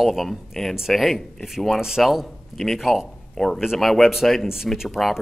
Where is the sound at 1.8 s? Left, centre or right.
Centre.